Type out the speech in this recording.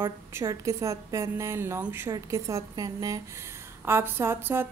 Shirt के साथ पहनना है, लॉन्ग शर्ट के साथ पहनना है, आप साथ साथ।